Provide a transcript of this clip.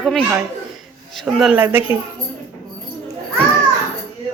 এরকমই হয়, সুন্দর লাগে দেখি।